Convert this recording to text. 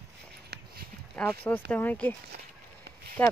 आप सोचते हो कि क्या।